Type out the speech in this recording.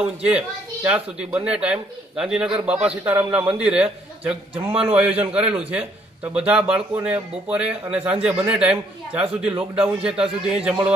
છે ત્યાં સુધી બંને ટાઈમ ગાંધીનગર બાપા સીતારામના મંદિરે જમવાનું આયોજન કરેલું છે. તો બધા બાળકોને બપોરે અને સાંજે બંને ટાઈમ જ્યાં સુધી લોકડાઉન છે ત્યાં સુધી અહીં જમણવાર.